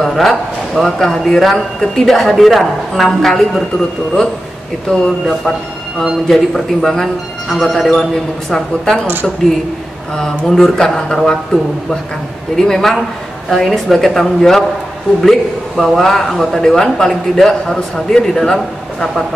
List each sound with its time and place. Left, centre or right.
0.0 s a man's voice: centre
4.9 s speech: centre
6.2 s a man's voice: centre
10.1 s a man's voice: centre
12.5 s a man's voice: centre